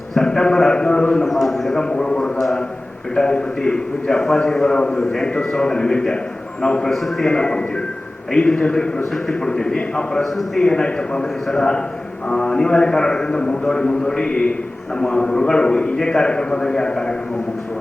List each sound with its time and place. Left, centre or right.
0.1 s a man's voice: centre
1.2 s a man's voice: centre
1.8 s a man's voice: centre
6.9 s a man's voice: centre